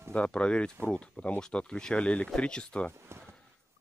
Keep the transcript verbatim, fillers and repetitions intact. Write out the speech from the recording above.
Да, проверить пруд, потому что отключали электричество.